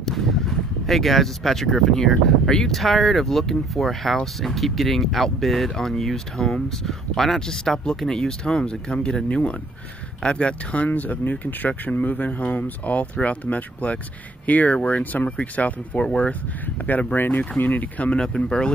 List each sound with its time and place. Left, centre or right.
0.0 s speech: centre; by 16.1 s left
17.1 s speech: left
18.1 s speech: centre